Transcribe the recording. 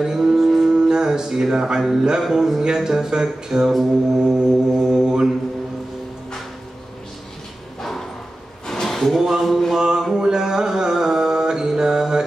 للناس لعلهم يتفكرون. هو الله لا إله.